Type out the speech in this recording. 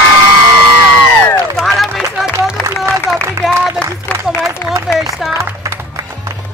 Parabéns para todos nós, obrigada. Desculpa mais uma vez, tá?